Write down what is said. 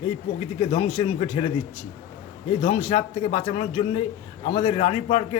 এই প্রকৃতিকে ধ্বংসের মুখে ঠেলে দিচ্ছি। এই ধ্বংসের হাত থেকে বাঁচানোর জন্যে আমাদের রানী পার্কে।